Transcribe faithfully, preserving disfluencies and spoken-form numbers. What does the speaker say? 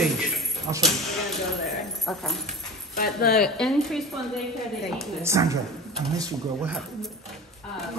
I'll show you. We're gonna go there. Okay. But the in preschool and daycare, they eat Sandra, I miss you, girl. What happened? Um,